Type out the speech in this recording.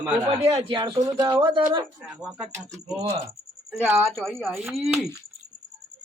પોપટિયા, 400 નું થાય હો તારા. એટલે આ ચોઈ આઈ.